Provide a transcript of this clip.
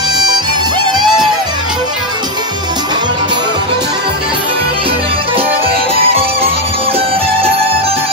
(no speech)